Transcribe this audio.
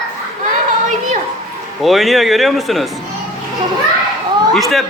Aa, oynuyor. Oynuyor, görüyor musunuz? İşte.